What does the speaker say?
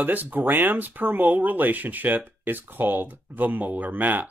This grams per mole relationship is called the molar mass.